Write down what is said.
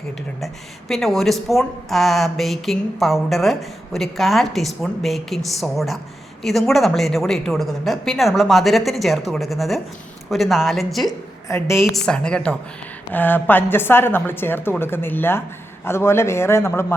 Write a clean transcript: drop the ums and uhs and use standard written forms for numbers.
ഇട്ടിട്ടുണ്ട്. പിന്നെ 1 spoon baking powder, ഒരു 1/4 teaspoon baking soda, ഇതും കൂടെ നമ്മൾ ഇതിന്റെ കൂടെ ഇട്ട് കൊടുക്കുന്നുണ്ട്. പിന്നെ നമ്മൾ മധുരത്തിന് ചേർത്ത് കൊടുക്കുന്നത് ഒരു 4-5 ഡേറ്റ്സാണ് കേട്ടോ. പഞ്ചസാര നമ്മൾ ചേർത്ത് കൊടുക്കുന്നില്ല. അതുപോലെ വേറെ നമ്മൾ